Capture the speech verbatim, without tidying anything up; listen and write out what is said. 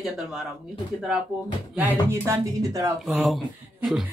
Jantal Mara mu ngi xëcc drapeau am de. Gars yi dañuy daan di indi drapeau. Waaw.